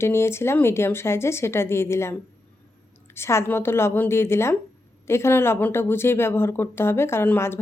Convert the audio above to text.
নিয়েছিলাম মিডিয়াম সাইজে, সেটা দিয়ে দিলাম। স্বাদ মতো লবণ দিয়ে দিলাম। এখানে লবণটা বুঝেই ব্যবহার করতে হবে, কারণ মাছ।